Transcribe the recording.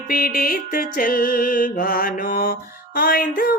பிடித்து செல்வானோ ஆய்ந்து.